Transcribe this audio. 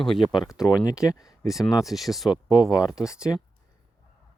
Є парктроніки, 18 600 по вартості.